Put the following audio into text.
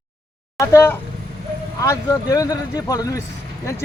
आता आज देवेंद्रजी फडणवीस यांची.